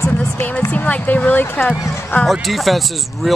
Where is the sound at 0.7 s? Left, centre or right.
Left.